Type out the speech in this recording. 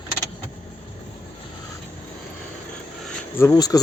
Забув сказати.